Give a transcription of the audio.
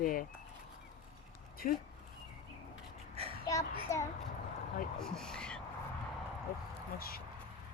Be. Tüh. Yaptım. Hay Allah. Of maşallah.